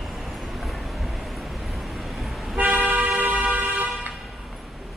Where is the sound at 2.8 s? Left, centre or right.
Right.